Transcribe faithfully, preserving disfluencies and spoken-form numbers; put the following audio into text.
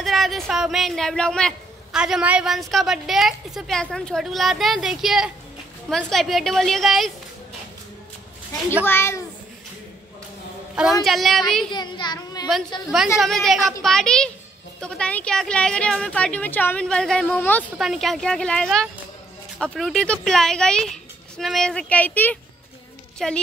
राधे साहब में नए ब्लॉग में। आज हमारे वंश का बर्थडे है, इसे प्यार से हम छोटू बुलाते हैं। देखिए वंश को हैप्पी बर्थडे बोलिए guys. Thank you guys. और हम चल रहे हैं अभी। वंश वंश हमें देगा पार्टी, तो पता नहीं क्या खिलाएगा नहीं हमें पार्टी में, चाउमीन, बर्गर, मोमोज, पता नहीं क्या क्या खिलाएगा। और फ्रूटी तो पिलाएगा ही, इसने मेरे से कही थी। चलिए।